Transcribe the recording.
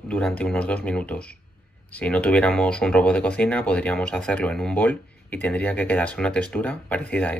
Durante unos 2 minutos. Si no tuviéramos un robot de cocina, podríamos hacerlo en un bol y tendría que quedarse una textura parecida a